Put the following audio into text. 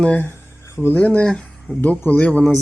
Хвилини, до коли вона.